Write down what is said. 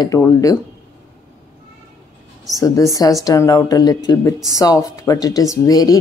I told you. So this has turned out a little bit soft, but it is very